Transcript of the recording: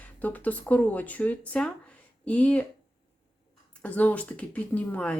Тобто скорочується і знову ж таки піднімає.